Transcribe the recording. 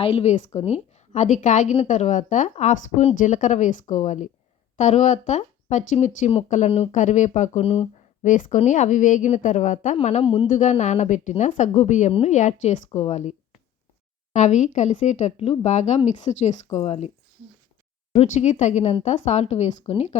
Oil వేసుకొని అది కాగిన తర్వాత హాఫ్ స్పూన్ జీలకర్ర వేసుకోవాలి. తరువాత పచ్చిమిర్చి ముక్కలను, కరివేపాకును వేసుకొని అవి వేగిన తర్వాత మనం ముందుగా నానబెట్టిన సగ్గుబియ్యంను యాడ్ చేసుకోవాలి. అవి కలిసేటట్లు బాగా మిక్స్ చేసుకోవాలి. రుచికి తగినంత సాల్ట్ వేసుకొని.